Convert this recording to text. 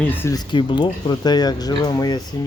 Мій сільський блог про те, як живе моя сім'я.